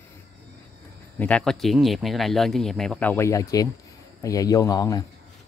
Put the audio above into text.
Người ta có chuyển nhịp ngay chỗ này lên, cái nhịp này bắt đầu bây giờ chuyển, bây giờ vô ngọn nè.